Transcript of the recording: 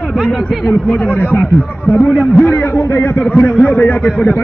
Bei yake 1300. Sabuni nzuri ya unga hapa kufulia nguo bei yake 1000.